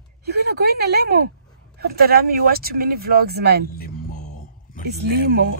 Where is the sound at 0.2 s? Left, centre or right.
Right.